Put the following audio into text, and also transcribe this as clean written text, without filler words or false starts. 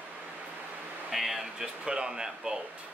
And just put on that bolt.